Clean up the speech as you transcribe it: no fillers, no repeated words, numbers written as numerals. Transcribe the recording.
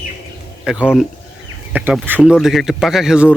এখন একটা সুন্দর দেখে একটা পাকা খেজুর।